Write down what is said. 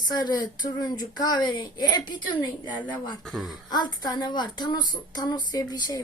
Sarı, turuncu, kahverengi, bütün renklerle var. 6 tane var. Thanos diye bir şey.